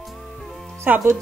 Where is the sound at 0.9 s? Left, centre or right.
Right.